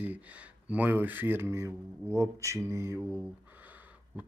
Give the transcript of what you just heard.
Mojoj firmi, u općini, u